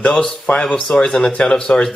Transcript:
Those Five of Swords and the Ten of Swords,